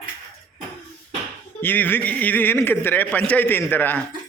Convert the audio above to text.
ಇದು ಏನಕ್ಕೆ ಅಂತಾರೆ? ಪಂಚಾಯತಿ ಅಂತಾರ.